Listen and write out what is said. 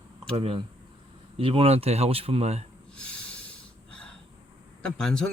그러면 일본한테 하고 싶은 말. 일단 반성.